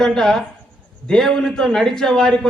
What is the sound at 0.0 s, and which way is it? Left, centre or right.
A man's voice, centre.